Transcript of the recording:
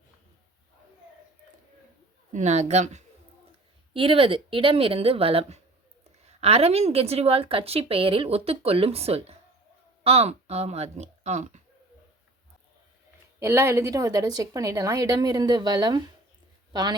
நகம். 20. இடமிருந்து வலம். அரவிந்த் கெஜ்ரிவால் கட்சி பெயரில் ஒத்துக்கொள்ளும் சொல். ஆம், ஆம் ஆத்மி, ஆம். எல்லாம் எழுதிட்டு ஒரு தடவை செக் பண்ணிடலாம். இடமிருந்து வலம் பானை.